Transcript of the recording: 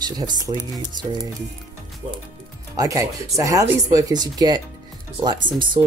Should have sleeves ready. Well, okay, so how these work is you get like some sort